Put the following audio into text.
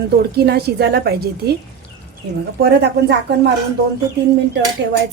दोडकी ना शिजायला पाहिजे ती. हे बघा, परत आपण झाकण मारून 2 ते 3 मिनटं ठेवायचं.